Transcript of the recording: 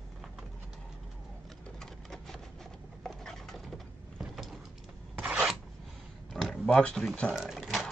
All right, box 3 time.